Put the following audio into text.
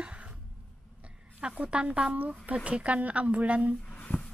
Aku tanpamu bagaikan ambulan.